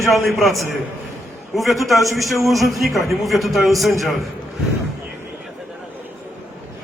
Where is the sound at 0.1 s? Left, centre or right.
Centre.